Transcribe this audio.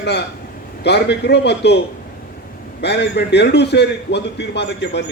ಕಾರ್ಮಿಕರು ಮತ್ತು ಮ್ಯಾನೇಜ್ಮೆಂಟ್ ಎರಡೂ ಸೇರಿ ಒಂದು ತೀರ್ಮಾನಕ್ಕೆ ಬನ್ನಿ.